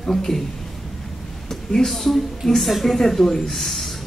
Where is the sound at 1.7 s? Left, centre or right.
Centre.